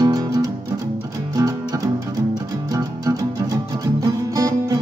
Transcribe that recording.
(no speech)